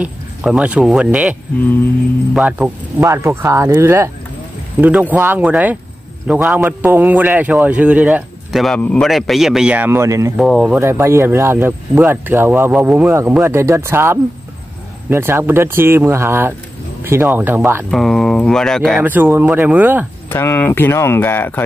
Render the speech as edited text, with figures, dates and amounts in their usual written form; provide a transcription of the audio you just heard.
ຂ້ອຍມາສູ່ເພິ່ນເດ້. ບ້ານພວກຂ້ານີ້ແຫຼະ ຢູ່ດົງຂວາງພຸ້ນໃດ ດົງຂວາງມັນປົງພຸ້ນແຫຼະ ຊ່ອຍຊື່ນີ້ແຫຼະ. ແຕ່ວ່າບໍ່ໄດ້ໄປຢ້ຽມໄປຢາມບໍ່ດຽວນີ້? ບໍ່ ບໍ່ໄດ້ໄປຢ້ຽມໄປຢາມ ເມືອກໍວ່າບໍ່ເມືອກໍເມືອແຕ່ເດືອນ 3 ເດືອນ 3 ເດືອນ 4 ເມືອຫາພີ່ນ້ອງທາງບ້ານ. ໂອ້ ວ່າແລ້ວກໍ ມາສູ່ບໍ່ໄດ້ເມືອ. ທັງພີ່ນ້ອງກໍເຂົ້າ